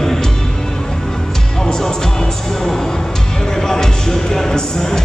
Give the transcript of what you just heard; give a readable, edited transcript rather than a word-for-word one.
I was always taught in school, everybody should get the same.